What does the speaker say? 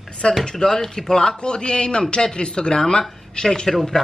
Sada ću dodati polako, ovdje ja imam 400 grama šećera u